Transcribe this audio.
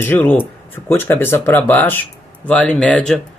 Girou, ficou de cabeça para baixo, vale média.